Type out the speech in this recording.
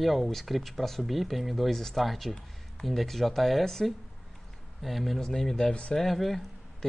Ó, o script para subir, pm2 start index.js, menos name dev server,